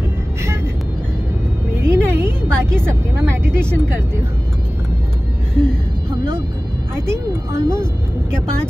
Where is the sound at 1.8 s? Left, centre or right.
Right.